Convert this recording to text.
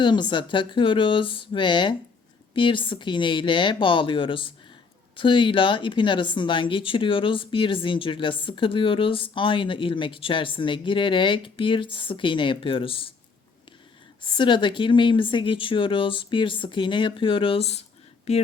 Tığımıza takıyoruz ve bir sık iğne ile bağlıyoruz. Tığla ipin arasından geçiriyoruz. Bir zincirle sıkılıyoruz. Aynı ilmek içerisine girerek bir sık iğne yapıyoruz. Sıradaki ilmeğimize geçiyoruz. Bir sık iğne yapıyoruz. Bir